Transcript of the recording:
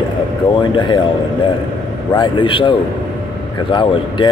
Of going to hell, and that rightly so, because I was